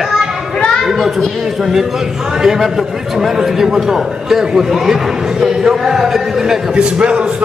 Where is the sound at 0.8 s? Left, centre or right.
Centre.